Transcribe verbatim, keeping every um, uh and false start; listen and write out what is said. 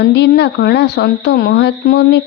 મંદિરના ઘણા સંતો મહાત્માઓને.